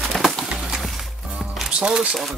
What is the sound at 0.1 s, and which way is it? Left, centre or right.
Music, centre.